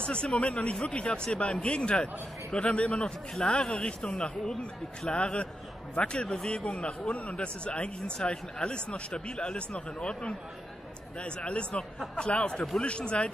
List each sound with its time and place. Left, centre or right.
0.0 s speech: left
5.1 s speech: left